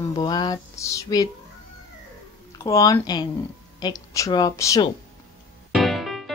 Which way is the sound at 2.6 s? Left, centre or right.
Centre.